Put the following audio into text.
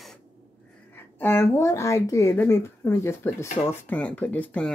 And what I did, let me just put the saucepan, put this pan.